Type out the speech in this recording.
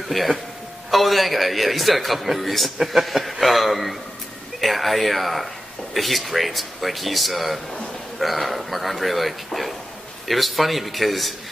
Yeah. Oh, that guy. Yeah, he's done a couple movies. Yeah, he's great. Like he's Marc-André. Like it was funny because.